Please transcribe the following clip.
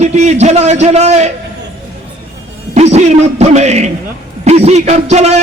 জেলায় জেলায় ডিসির মাধ্যমে, ডিসি কার্যালয়ে।